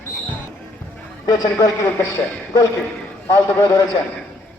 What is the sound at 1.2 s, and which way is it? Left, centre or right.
A man's voice, left.